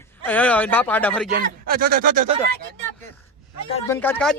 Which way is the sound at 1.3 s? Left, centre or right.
Right.